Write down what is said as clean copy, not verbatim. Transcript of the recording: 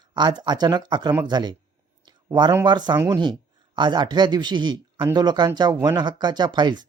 आज अचानक आक्रमक झाले. वारंवार सांगूनही आज आठव्या दिवशीही आंदोलकांच्या वनहक्काच्या फाईल्स.